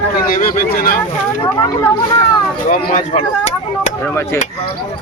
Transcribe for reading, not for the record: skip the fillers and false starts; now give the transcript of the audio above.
কি নেবে বেচে নাও, সব মাছ ভালো। এরকম আছে।